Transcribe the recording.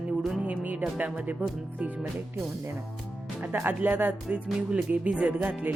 निवडून हे मी डब्यामध्ये भरून फ्रीजमध्ये ठेवून देणार. आता आदल्या रात्रीच मी हुलगे भिजत घातलेले.